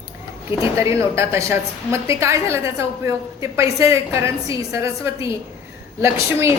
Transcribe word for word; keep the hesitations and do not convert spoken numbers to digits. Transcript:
कितीतरी नोटा तशाच. मग ते काय झालं त्याचा उपयोग? ते पैसे, करन्सी, सरस्वती, लक्ष्मी.